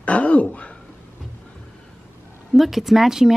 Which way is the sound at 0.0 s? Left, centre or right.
Left.